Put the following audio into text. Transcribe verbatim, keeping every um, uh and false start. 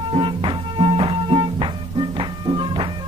(no speech)